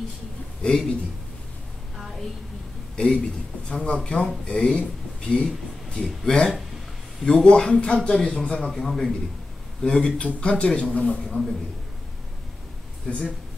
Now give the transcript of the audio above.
C D? ABD. 아, A B D. ABD. 삼각형 ABD. 왜? 요거 한 칸짜리 정삼각형 한 변 길이. 그냥 여기 두 칸짜리 정삼각형 한 변 길이. 됐어요?